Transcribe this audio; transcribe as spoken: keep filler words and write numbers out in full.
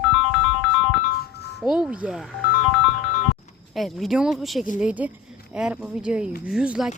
Oh yeah. Evet, videomuz bu şekildeydi. Eğer bu videoyu yüz like